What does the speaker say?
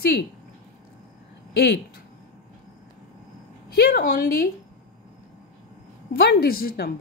See, 8. Here only one digit number.